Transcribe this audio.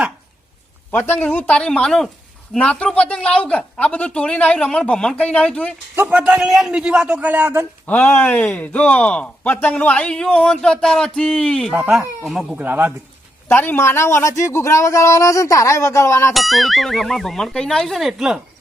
પતંગ હું તારી માનો નાતરું પતંગ લાવું કે આ બધું તોડીને આવ્યું, રમણ ભમણ કરીને આવ્યું તું. તો પતંગ લે ને, બીજી વાતો કરે આગળ. હય, જો પતંગ નું આવી ગયો હોન તો તારાથી. બાપા, ઓમાં ગુગલા વાગ. તારી માના વાનાથી ઘૂઘરા વગાડવાના છે ને તારાય વગાડવાના છે. તોડી તોડી રમણ ભમણ કરીને આવ્યું છે ને એટલે.